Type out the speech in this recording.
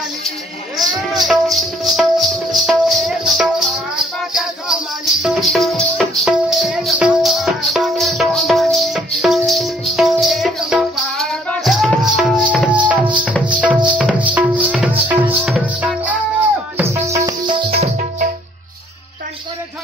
ତାଙ୍କର।